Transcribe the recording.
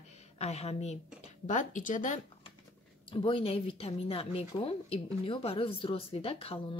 Ай ҳами. Баъд иҷада бо инаи витамина мегум, ино барои взрослый да, калоно.